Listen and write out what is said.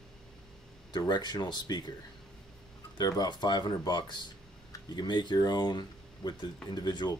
Directional speaker. They're about 500 bucks. You can make your own with the individual.